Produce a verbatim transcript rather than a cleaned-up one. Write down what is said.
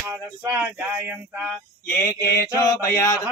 జాయంత. AK చోభయాద.